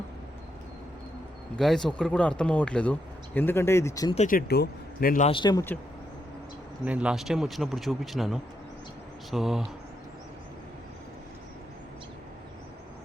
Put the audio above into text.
Guys ఒక్కటి కూడా అర్థం అవ్వట్లేదు, ఎందుకంటే ఇది చింత చెట్టు. నేను లాస్ట్ టైం వచ్చినప్పుడు చూపించినాను. సో.